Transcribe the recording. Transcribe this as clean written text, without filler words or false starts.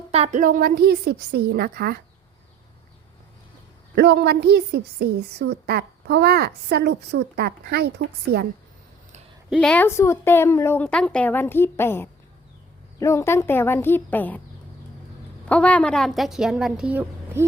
ตัดลงวันที่ 14 นะคะ ลงวันที่ 14 สูตรตัด เพราะว่าสรุปสูตรตัดให้ทุกเซียน แล้วสูตรเต็มลงตั้งแต่วันที่ 8 ลงตั้งแต่วันที่ 8 เพราะว่ามาดามจะเขียนวันที่